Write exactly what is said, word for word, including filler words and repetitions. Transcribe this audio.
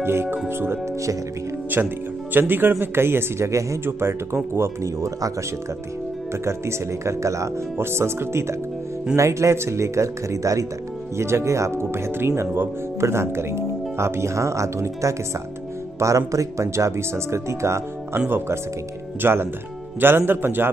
यह एक खूबसूरत शहर भी है। चंडीगढ़। चंडीगढ़ में कई ऐसी जगह हैं जो पर्यटकों को अपनी ओर आकर्षित करती हैं। प्रकृति से लेकर कला और संस्कृति तक, नाइट लाइफ से लेकर खरीदारी तक, ये जगह आपको बेहतरीन अनुभव प्रदान करेंगी। आप यहाँ आधुनिकता के साथ पारंपरिक पंजाबी संस्कृति का अनुभव कर सकेंगे। जालंधर। जालंधर पंजाब।